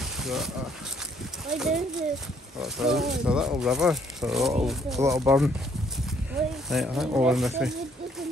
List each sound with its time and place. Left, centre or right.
0.2 s a sound: centre
1.5 s speech: centre
6.7 s speech: centre